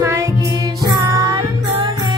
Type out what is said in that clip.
কি সার করে।